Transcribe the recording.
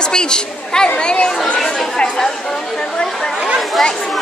Speech. Hi, my name is Lily Price. I was born February 1st,